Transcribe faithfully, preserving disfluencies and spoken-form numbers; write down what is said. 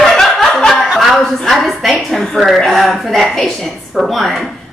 So I, I was just, I just thanked him for, um, for that patience, for one.